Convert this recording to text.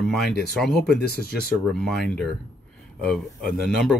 Reminded. So I'm hoping this is just a reminder of the number.